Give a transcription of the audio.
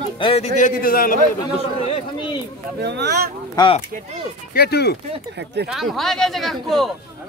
এই দিক দিয়ে দিতে যান। হ্যাঁ, কেটু। কাম হয়ে গেছে কাকু।